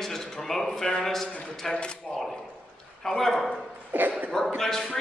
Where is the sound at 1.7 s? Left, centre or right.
Left.